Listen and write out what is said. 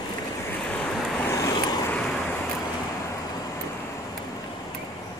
(no speech)